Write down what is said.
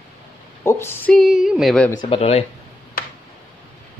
Oopsie, bây giờ mình sẽ bật nó lên.